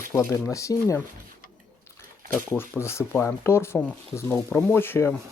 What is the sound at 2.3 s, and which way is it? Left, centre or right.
Speech, left.